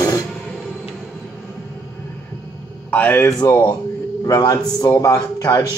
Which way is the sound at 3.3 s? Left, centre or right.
Left.